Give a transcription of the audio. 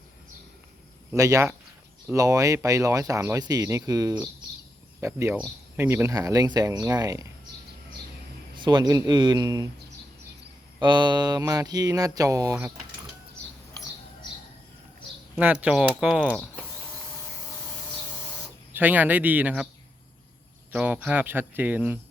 ระยะ100ไป103 104นี่คือ แป๊บเดียวไม่มีปัญหาเร่งแซงง่าย ส่วนอื่นๆมาที่หน้าจอครับ หน้าจอก็ ใช้งานได้ดีนะครับ จอภาพชัดเจน